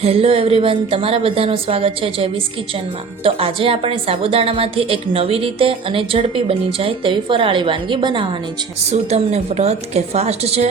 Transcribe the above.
Hello everyone, તમારા બધાનું સ્વાગત છે જેબીસ કિચનમાં. તો આજે આપણે સાબુદાણામાંથી એક નવી રીતે અને ઝડપી બની જાય તેવી ફરાળી વાનગી બનાવવાની છે. શું તમને વ્રત કે ફાસ્ટ છે?